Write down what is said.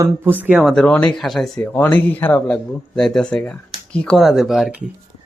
পুচকি আমাদের অনেক হাসাইছে, অনেকই খারাপ লাগবো যাইতেছে গা, কি করা যাবে আর কি।